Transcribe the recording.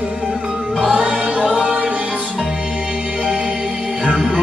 My Lord is real.